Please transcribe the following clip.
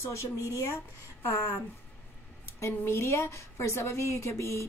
Social media and media. For some of you, you could be